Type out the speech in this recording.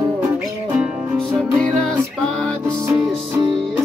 So meet us by the sea, sea.